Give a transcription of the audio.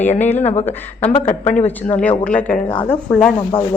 எண்ணெயில் நம்ம கட் பண்ணி வச்சுருந்தோம் இல்லையா உருளைக்கிழங்கு, அதை ஃபுல்லாக நம்ம அதில்.